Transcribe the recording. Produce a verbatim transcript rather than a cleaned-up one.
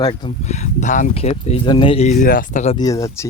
একদম ধান ক্ষেত, এই জন্যে এই রাস্তাটা দিয়ে যাচ্ছি।